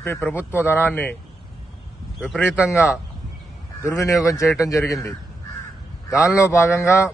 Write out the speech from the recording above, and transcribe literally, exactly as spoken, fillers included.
ప్రభుత్వ ధనాన్ని విపరీతంగా దుర్వినియోగం చేయటం జరిగింది. దానిలో భాగంగా.